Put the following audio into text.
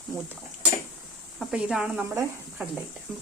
മൂത്ത്. അപ്പോൾ ഇതാണ് നമ്മുടെ കട്ട്ലേറ്റ്.